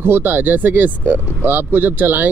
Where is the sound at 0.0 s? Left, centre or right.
Right.